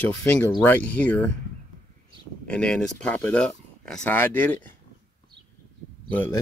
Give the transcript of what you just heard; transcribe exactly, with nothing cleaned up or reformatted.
Your finger right here, and then just pop it up. That's how I did it. But let's